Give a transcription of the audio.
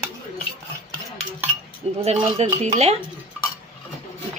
দুধের মধ্যে দিলে।